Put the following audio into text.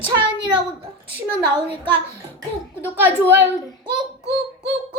찬이라고 치면 나오니까 꼭 구독과 좋아요 꼭꼭꼭꼭.